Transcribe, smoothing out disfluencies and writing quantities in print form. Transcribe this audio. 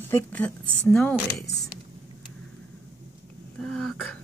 Thick the snow is. Look.